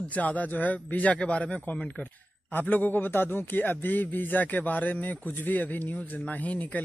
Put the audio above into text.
ज़्यादा जो है वीज़ा के बारे में कमेंट करते। आप लोगों को बता दूं कि अभी वीज़ा के बारे में कुछ भी अभी न्यूज़ नहीं निकल।